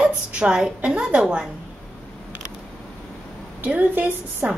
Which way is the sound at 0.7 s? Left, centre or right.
Centre.